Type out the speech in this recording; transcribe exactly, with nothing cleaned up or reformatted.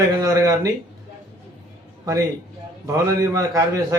గంగాధర్ గారిని మరి భవన నిర్మాణ కార్మిక.